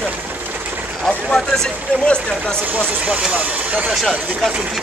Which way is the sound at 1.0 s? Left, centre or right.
Centre.